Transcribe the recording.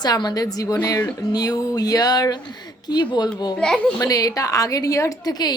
আমাদের জীবনের new year, কি বলবো, মানে এটা আগের ইয়ার থেকে।